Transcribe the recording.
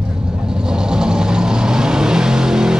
(no speech)